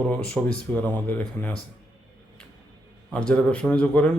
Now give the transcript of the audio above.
সব স্পিকার আমাদের এখানে আছে। আর যারা ব্যবসা বাণিজ্য করেন।